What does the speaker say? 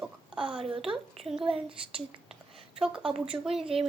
Çok ağrıyordu. Çünkü ben diş çektim. Çok abur cubur.